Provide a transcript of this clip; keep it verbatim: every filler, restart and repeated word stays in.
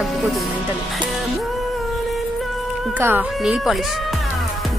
తగ్గిపోతుంది మెంటల్. ఇంకా nail polish.